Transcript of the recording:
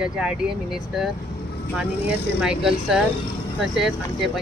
RDA minister माननीय Shri Michael sir, तशेंच आमचे.